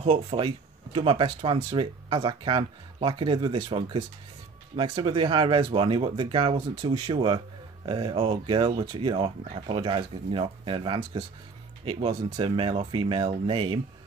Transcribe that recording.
Hopefully, do my best to answer it as I can, like I did with this one, because like I said with the HiRez one, the guy wasn't too sure, or girl, which, you know, I apologise, you know, in advance, because it wasn't a male or female name.